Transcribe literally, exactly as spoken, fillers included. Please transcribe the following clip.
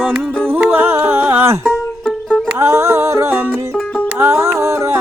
বন্ধুয়া আর আমি আর।